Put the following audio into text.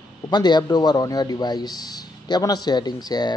Open the app drawer on your device, tap on a settings app.